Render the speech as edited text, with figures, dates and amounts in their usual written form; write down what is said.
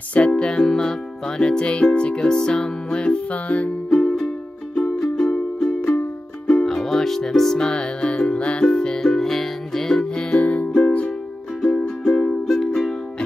Set them up on a date to go somewhere fun. I watch them smiling, laughing, hand in hand. I